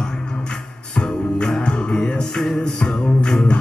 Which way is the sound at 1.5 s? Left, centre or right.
Centre.